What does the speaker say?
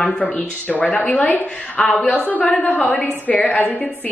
From each store that we like. We also got in the holiday spirit, as you can see.